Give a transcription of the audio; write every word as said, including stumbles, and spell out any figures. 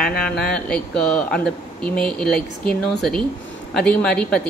டேனான like அந்த இமே like ஸ்கின்னும் சரி, அதே மாதிரி பார்த்திங்கன்னா.